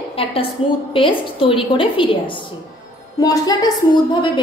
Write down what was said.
একটা smooth paste তৈরি করে ফিরে আসছি। মশলাটা স্মুথভাবে।